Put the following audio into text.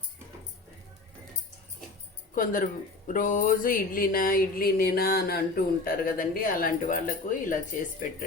కొందరు రోజు ఇడ్లీనా ఇడ్లీనేనా అని అంటూ ఉంటారు కదండి, అలాంటి వాళ్లకు ఇలా చేసి పెట్టండి.